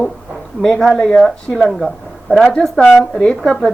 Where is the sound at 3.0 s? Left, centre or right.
Centre.